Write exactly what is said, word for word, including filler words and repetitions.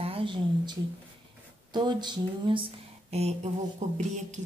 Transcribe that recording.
Tá, gente? Todinhos. É, eu vou cobrir aqui.